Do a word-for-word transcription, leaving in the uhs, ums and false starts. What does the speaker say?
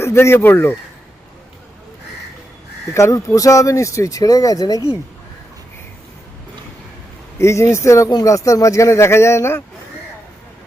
বেরিয়ে পড়লো। কারুর পোষা হবে নিশ্চয়ই, ছেড়ে গেছে নাকি? এই জিনিস তো এরকম রাস্তার মাঝখানে দেখা যায় না।